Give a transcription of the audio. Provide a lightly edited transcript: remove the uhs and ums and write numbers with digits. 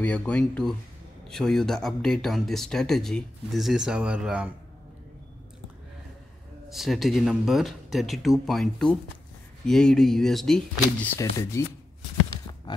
We are going to show you the update on this strategy. This is our strategy number 32.2 AUDUSD hedge strategy.